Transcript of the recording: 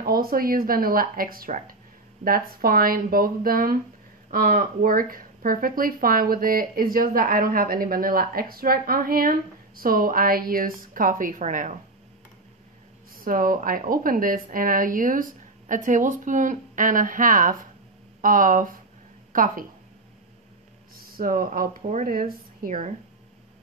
Also use vanilla extract. That's fine. Both of them work perfectly fine with it. It's just that I don't have any vanilla extract on hand, so I use coffee for now. So I open this and I use a tablespoon and a half of coffee. So I'll pour this here.